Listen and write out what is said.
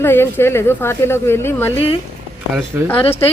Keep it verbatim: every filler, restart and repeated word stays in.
ఏం చేయలేదు. పార్టీలోకి వెళ్ళి మళ్ళీ అరెస్ట్. అరెస్ట్ అయ్యి.